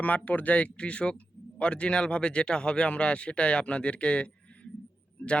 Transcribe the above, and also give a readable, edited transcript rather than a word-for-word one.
মাঠ পর্যায়ে কৃষক, অরিজিনালভাবে যেটা হবে আমরা সেটাই আপনাদেরকে।